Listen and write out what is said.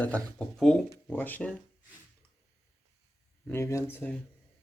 Tak po pół właśnie. Mniej więcej.